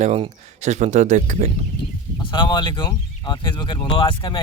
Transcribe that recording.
এবং শেষ পর্যন্ত দেখবেন। আসসালামু আলাইকুম আমার ফেসবুকের বন্ধু। আজকে আমি।